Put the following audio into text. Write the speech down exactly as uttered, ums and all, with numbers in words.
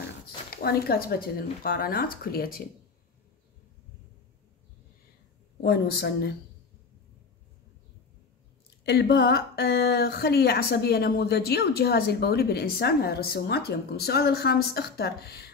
وأنا كاتبة المقارنات كليتين. وين وصلنا؟ الباء آه، خلية عصبية نموذجية والجهاز البولي بالإنسان، هاي الرسومات يمكم. السؤال الخامس، اختر.